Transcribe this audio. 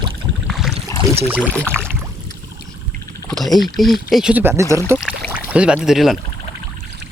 এই যে, এই যে, এই। কোথায়? এই এই এই, এই সত্যি বাদ দিয়ে ধরেন তো, সত্যি বাদ দিয়ে ধরিলাম।